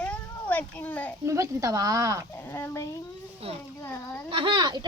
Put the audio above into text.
నువ్వే తింటావా? ఆహా. ఇటు.